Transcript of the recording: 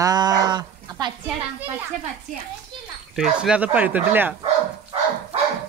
പച്ചയാടാ, പച്ച പച്ചയാ. ടേസ്റ്റില്ലാതെ പഴുത്തിട്ടില്ല.